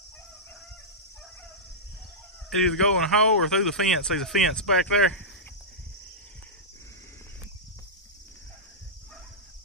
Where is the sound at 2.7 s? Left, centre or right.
Centre.